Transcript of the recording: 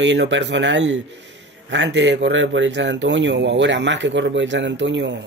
Y en lo personal, antes de correr por el San Antonio, o ahora más que corro por el San Antonio,